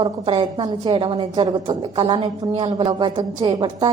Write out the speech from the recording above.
కొరకు ప్రయత్నాలు చేయడం అనేది జరుగుతుంది. కళా నైపుణ్యాలు బలోపేతం చేయబడతాయి.